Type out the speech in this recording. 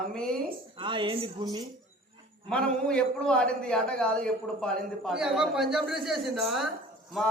Mummy. ఏంది భూమి? మనము ఎప్పుడు ఆడింది ఆట కాదు, ఎప్పుడు పాడింది పాట కాదు. పంజాబ్ డ్రెస్ వేసిందా? మా.